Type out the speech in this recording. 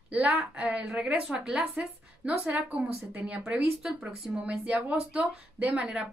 El regreso a clases no será como se tenía previsto el próximo mes de agosto de manera